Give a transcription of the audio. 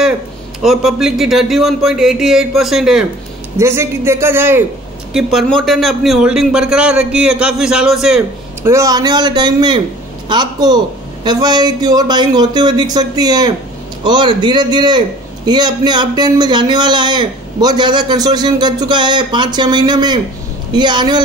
है और पब्लिक की 31.88% है। जैसे कि देखा जाए कि प्रमोटर ने अपनी होल्डिंग बरकरार रखी है काफ़ी सालों से, तो आने वाले टाइम में आपको FII की और बाइंग होते हुए दिख सकती है और धीरे धीरे ये अपने अप ट्रेंड में जाने वाला है। बहुत ज़्यादा कंसोलिडेशन कर चुका है 5-6 महीने में। ये आने वाले।